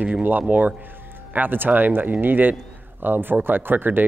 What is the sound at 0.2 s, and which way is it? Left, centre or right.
Speech, right.